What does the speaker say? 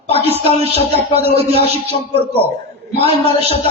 পাকিস্তানের সাথে আপনাদের ঐতিহাসিক সম্পর্ক, মায়ানমারের সাথে।